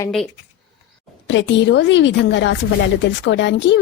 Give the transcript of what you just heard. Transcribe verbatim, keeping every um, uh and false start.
ప్రతిరోజు ఈ విధంగా రాశి ఫలాలు తెలుసుకోవడానికి.